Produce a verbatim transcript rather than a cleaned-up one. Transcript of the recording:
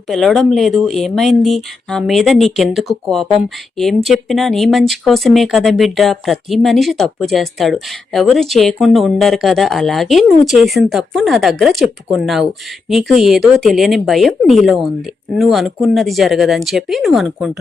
పిలవడం లేదు, ఏమైంది? నా మీద నీకెందుకు కోపం? ఏం చెప్పినా నీ మంచి కోసమే కదా బిడ్డ. ప్రతి మనిషి తప్పు చేస్తాడు, ఎవరు చేయకుండా ఉండరు కదా. అలాగే నువ్వు చేసిన తప్పు నా దగ్గర చెప్పుకున్నావు. నీకు ఏదో తెలియని భయం నీలో ఉంది. నువ్వు అనుకున్నది జరగదని చెప్పి నువ్వు అనుకుంటున్నావు.